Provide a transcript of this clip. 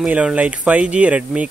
11 Lite 5G, Redmi.